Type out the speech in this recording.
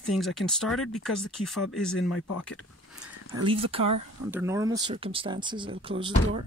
Things I can start it because the key fob is in my pocket. I leave the car under normal circumstances. I'll close the door.